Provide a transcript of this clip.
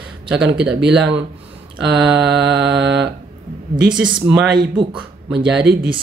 Misalkan kita bilang "This is my book" menjadi "This